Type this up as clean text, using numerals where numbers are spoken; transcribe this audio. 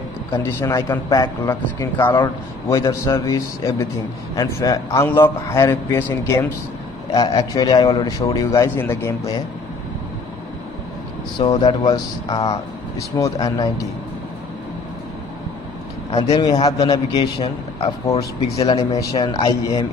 Condition icon pack, lock screen color, weather service, everything, and unlock higher FPS in games. Actually I already showed you guys in the gameplay. So that was smooth and 90. And then we have the navigation, of course, pixel animation, IEM,